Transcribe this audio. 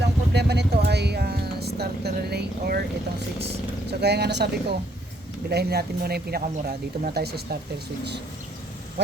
Ang problema nito ay starter relay or itong switch. So gaya nga nasabi ko, bilahin natin muna yung pinakamura. Dito muna tayo sa starter switch.